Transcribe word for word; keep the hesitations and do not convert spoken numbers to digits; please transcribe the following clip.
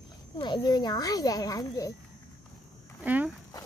Mẹ dưa nhỏ vậy làm gì? Ăn.